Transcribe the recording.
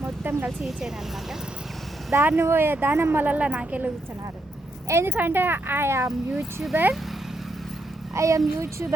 మొత్తం కలిసి ఈ చైన్ అనమాట. దాన్ని పోయే దానమ్మలల్లో నాకెళ్ళి చూస్తున్నారు. ఎందుకంటే I am YouTuber.